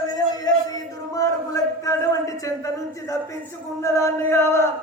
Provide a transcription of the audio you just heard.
చేసి దుర్మార్గుల అటువంటి చెంత నుంచి తప్పించుకున్నదాన్ని కావా.